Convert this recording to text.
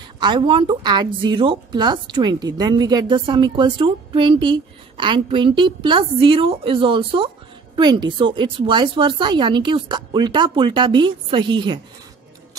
I want to add 0 plus 20, then we get the sum equals to 20, and 20 plus 0 is also 20. So it's vice versa, यानी कि उसका उल्टा पुल्टा भी सही है।